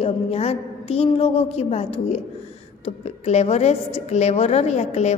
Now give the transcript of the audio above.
अब यहाँ तीन लोगों की बात हुई है, तो क्लेवरेस्ट, क्लेवरर या